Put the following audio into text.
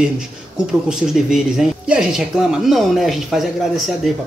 Cumpram com seus deveres, hein? E a gente reclama? Não, né? A gente faz agradecer a Deus.